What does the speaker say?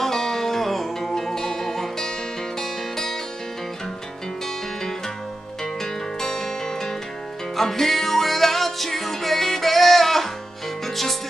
I'm here without you, baby, but you're still.